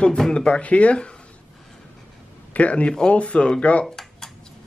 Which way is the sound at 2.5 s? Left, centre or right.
Left.